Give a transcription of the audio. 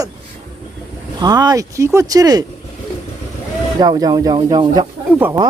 ভাই কি করছে রে? যাও যাও যাও যাও যাও, ও বাবা।